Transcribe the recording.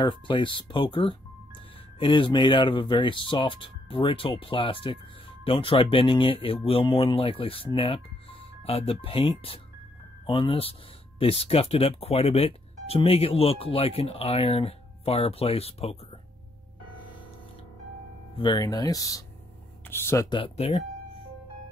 Fireplace poker. It is made out of a very soft, brittle plastic. Don't try bending it. It will more than likely snap. The paint on this, they scuffed it up quite a bit to make it look like an iron fireplace poker. Very nice. Set that there.